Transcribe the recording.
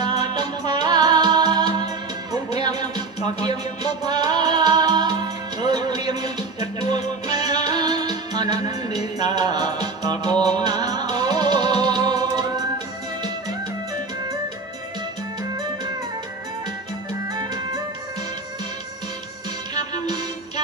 ចំប៉ា ភូមិភាំងដល់ជាងបុប្ផា ឃើញព្រាមចិត្តជួលស្នេហា អាណិតមេត្តាដល់បងណាអូន។ ឆាប់។